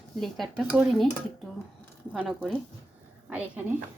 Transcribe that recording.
লিকারটা করে নিই একটু ঘন করে। আর এখানে